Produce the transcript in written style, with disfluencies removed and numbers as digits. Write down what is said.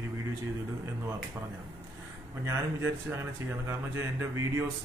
Video ചെയ്തിട് എന്ന് പറഞ്ഞാണ്. അപ്പം ഞാനും വിചാരിച്ച് അങ്ങനെ ചെയ്യാമെന്ന്. കാരണം വെച്ചാൽ എന്റെ വീഡിയോസ്.